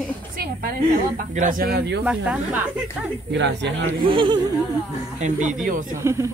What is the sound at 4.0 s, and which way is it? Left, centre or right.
Speech, right.